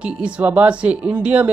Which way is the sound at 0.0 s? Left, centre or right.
Centre.